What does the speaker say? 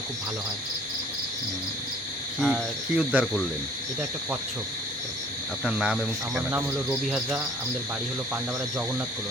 খুব ভালো হয়। কি কি উদ্ধার করলেন? এটা একটা কচ্ছপ। আপনার নাম এবং ঠিকানা? আমার নাম হলো রবি হাজরা, আমাদের বাড়ি হলো পান্ডাপাড়া জগন্নাথ কলোনি।